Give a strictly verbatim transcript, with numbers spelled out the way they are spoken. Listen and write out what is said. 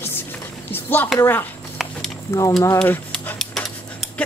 He's, he's flopping around. Oh no. Get